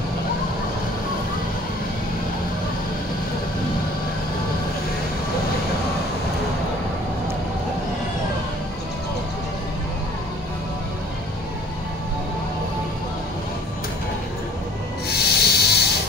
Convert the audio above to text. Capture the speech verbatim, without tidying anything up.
(no speech)